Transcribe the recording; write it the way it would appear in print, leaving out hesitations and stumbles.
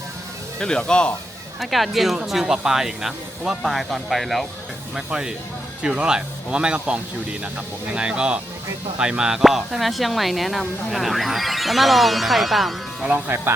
ที่เหลือก็ อากาศเย็นสบาย ชิลกว่าปายอีกนะ เพราะว่าปายตอนไปแล้วไม่ค่อยชิลเท่าไหร่ ผมว่าแม่กำปองชิลดีนะครับผมยังไงก็ใครมาก็ ใช่ไหมเชียงใหม่แนะนำให้มา แนะนำนะฮะ แล้วมาลองไข่ป่าม มาลองไข่ป่า